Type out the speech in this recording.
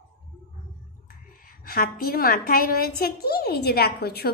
হাতির মাথায় রয়েছে কি? এই যে দেখো।